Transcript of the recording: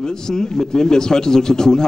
Wissen, mit wem wir es heute so zu tun haben.